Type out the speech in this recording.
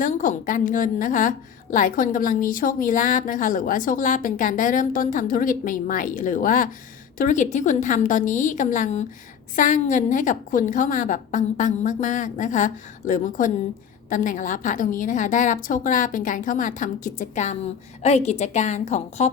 รื่องของการเงินนะคะ หลายคนกำลังมีโชคมีลาภนะคะ หรือว่าโชคลาภเป็นการได้เริ่มต้นทำธุรกิจใหม่ๆ หรือว่าธุรกิจที่คุณทำตอนนี้กำลังสร้างเงินให้กับคุณเข้ามาแบบปังๆมากๆนะคะ หรือบางคนตำแหน่งลาภะตรงนี้นะคะ ได้รับโชคลาภเป็นการเข้ามาทำกิจกรรม เอ้ยกิจการของครอบ